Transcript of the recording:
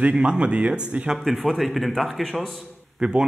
Deswegen machen wir die jetzt. Ich habe den Vorteil, ich bin im Dachgeschoss. Wir bohren